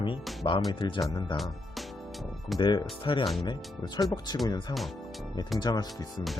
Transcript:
마음에 들지 않는다. 그럼 내 스타일이 아니네? 철벅치고 있는 상황에 등장할 수도 있습니다.